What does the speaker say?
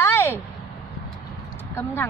Đây. Cầm thẳng.